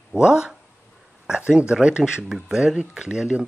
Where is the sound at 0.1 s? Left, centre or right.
Centre.